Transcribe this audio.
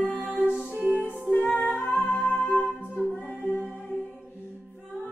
As she stepped away.